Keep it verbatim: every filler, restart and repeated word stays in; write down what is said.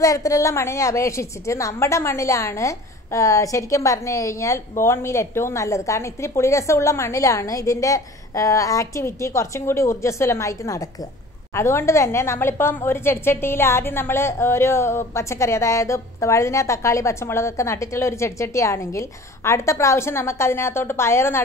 തരത്തിലുള്ള മണ്ണിനെ അപേക്ഷിച്ചിട്ട് നമ്മുടെ മണ്ണിലാണ് ശരിക്കും പറഞ്ഞു കഴിഞ്ഞാൽ ബോൺ മീൽ ഏറ്റവും നല്ലത്. കാരണം ഇത്തിരി പുളിരസമുള്ള മണ്ണിലാണ് ഇതിന്റെ ആക്ടിവിറ്റി കുറച്ചും കൂടി ഊർജ്ജസ്വലമായിട്ട് നടക്കുക. അതുകൊണ്ട് തന്നെ നമ്മളിപ്പം ഒരു ചെടിച്ചട്ടിയിൽ ആദ്യം നമ്മൾ ഒരു പച്ചക്കറി, അതായത് വഴുതിന, തക്കാളി, പച്ചമുളകൊക്കെ നട്ടിട്ടുള്ള ഒരു ചെടിച്ചട്ടിയാണെങ്കിൽ അടുത്ത പ്രാവശ്യം നമുക്കതിനകത്തോട്ട് പയർ.